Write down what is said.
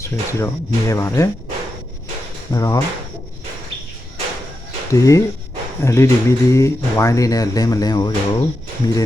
ဆွဲကြည့်တော့မြဲပါတယ်အဲ့တော့ဒီ LED မီးသီးဝိုင်းလေးနဲ့လင်းမလင်းကိုကျွန်တော်မီးလေး။